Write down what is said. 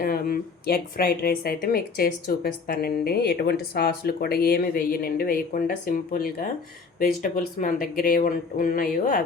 Egg fried rice అయితే మీకు చేసి చూపిస్తానండి. ఎటువంటి సాసులు కూడా ఏమి వేయనండి. వేయకుండా సింపుల్గా వెజిటబుల్స్ మన దగ్గర ఏ ఉన్నాయో.